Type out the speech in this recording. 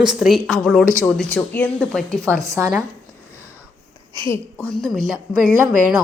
സ്ത്രീ അവളോട് ചോദിച്ചു, എന്ത് പറ്റി ഫർസാന? ഹേ, ഒന്നുമില്ല, വെള്ളം വേണോ?